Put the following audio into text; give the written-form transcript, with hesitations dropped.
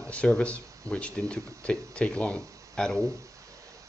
Service, which didn't take long at all.